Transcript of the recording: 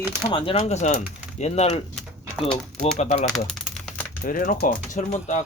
참 안전한 것은 옛날 그 부엌과 달라서 이래 놓고 철문 딱.